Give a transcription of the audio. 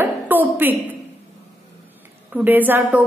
Topic. Today's our topic.